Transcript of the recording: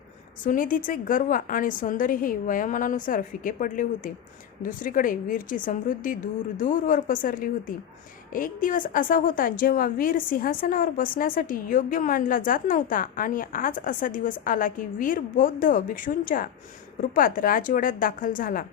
सुनिधीचे गर्व आणि सौंदर्यही वयोमानानुसार फिके पडले होते. दुसरीकडे वीरची समृद्धी दूरदूरवर पसरली होती. एक दिवस असा होता जेव्हा वीर सिंहासनावर बसण्यासाठी योग्य मानला जात नव्हता आणि आज असा दिवस आला की वीर बौद्ध भिक्षूंच्या रूपात राजवाड्यात दाखल झाला.